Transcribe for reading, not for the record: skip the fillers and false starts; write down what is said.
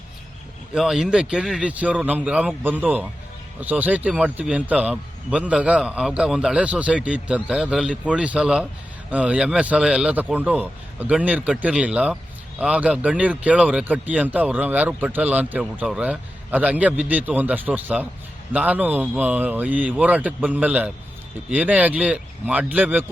ಹಿಂದೆ ಕೆಡಿಡಿಸಿ ಅವರು ನಮ್ಮ ಗ್ರಾಮಕ್ಕೆ ಬಂದು ಸೊಸೈಟಿ ಮಾಡ್ತೀವಿ ಅಂತ ಬಂದಾಗ, ಆಗ ಒಂದು ಹಳೆ ಸೊಸೈಟಿ ಇತ್ತಂತೆ. ಅದರಲ್ಲಿ ಕೋಳಿ ಸಾಲ, ಎಮ್ಮೆ ಸಾಲ ಎಲ್ಲ ತಗೊಂಡು ಗಣ್ಣೀರು ಕಟ್ಟಿರಲಿಲ್ಲ. ಆಗ ಗಣ್ಣೀರು ಕೇಳೋವ್ರೆ ಕಟ್ಟಿ ಅಂತ. ಅವ್ರು ನಾವು ಯಾರೂ ಕಟ್ಟಲ್ಲ ಅಂತ ಹೇಳ್ಬಿಟ್ಟವ್ರೆ. ಅದು ಹಂಗೆ ಬಿದ್ದಿತ್ತು ಒಂದಷ್ಟು ವರ್ಷ. ನಾನು ಈ ಹೋರಾಟಕ್ಕೆ ಬಂದಮೇಲೆ ಏನೇ ಆಗಲಿ ಮಾಡಲೇಬೇಕು.